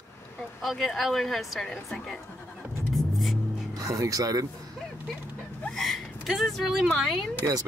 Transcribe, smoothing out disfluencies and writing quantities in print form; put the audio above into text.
I'll learn how to start it in a second. Excited? This is really mine? Yes.